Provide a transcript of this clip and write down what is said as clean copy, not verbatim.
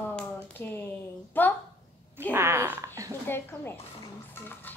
Ok. Pô! Ah. Então eu começo. Vamos ver.